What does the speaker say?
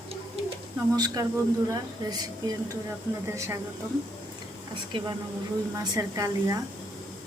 নমস্কার বন্ধুরা, রেসিপি এন্টুরে আপনাদের স্বাগতম। আজকে বানাবো রুই মাছের কালিয়া।